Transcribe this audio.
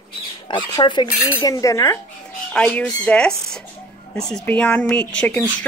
A perfect vegan dinner. I use this. This is Beyond Meat chicken strips.